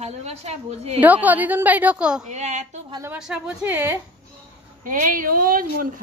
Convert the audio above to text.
ভালোবাসা বোঝে। ঢোকো দিদুন ভাই, ঢোকো। এরা এত ভালোবাসা বোঝে, এই রোজ মন।